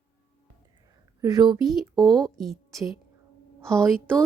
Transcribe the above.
রবি ও ইচ্ছে হয়তো।